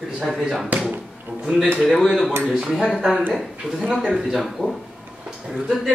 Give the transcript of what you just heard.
그렇게 잘 되지 않고, 뭐 군대 제대 후에도 뭘 열심히 해야겠다는데 그것도 생각대로 되지 않고, 그리고 뜻대로.